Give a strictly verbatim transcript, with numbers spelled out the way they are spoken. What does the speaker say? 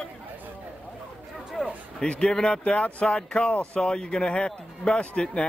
He's giving up the outside call, Saul. You're going to have to bust it now.